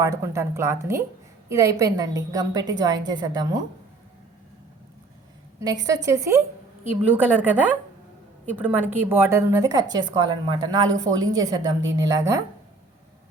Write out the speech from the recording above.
వాడుకుంటాను క్లాత్ని. ఇది అయిపోయిందండి, గమ్ పెట్టి జాయిన్ చేసేద్దాము. నెక్స్ట్ వచ్చేసి ఈ బ్లూ కలర్ కదా, ఇప్పుడు మనకి బార్డర్ ఉన్నది కట్ చేసుకోవాలన్నమాట. 4 ఫోల్డింగ్ చేసేద్దాం దీన్ని ఇలాగా.